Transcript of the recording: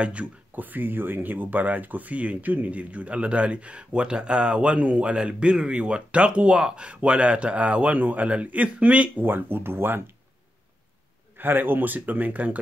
Hajju, ko fii yo en heɓu baraaji, ko fii yo en jonnindir juuɗe. Allah daali, "Wa ta'awanu alal birri wat taqwa, wa la ta'awanu alal ithmi wal udwan." Haray o musiɗɗo men kanko.